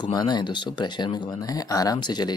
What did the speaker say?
घुमाना है दोस्तों, प्रेशर में घुमाना है, आराम से चले।